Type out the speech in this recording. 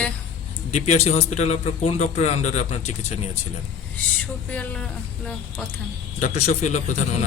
DPRC hospital আপনার কোন ডক্টরের আন্ডারে আপনার চিকিৎসা নিয়েছিলেন? শফিউল্লাহ প্রধান। ডক্টর শফিউল্লাহ প্রধান।